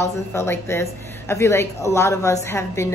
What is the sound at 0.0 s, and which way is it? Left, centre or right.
Speech, centre.